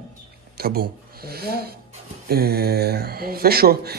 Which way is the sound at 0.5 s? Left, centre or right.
Right.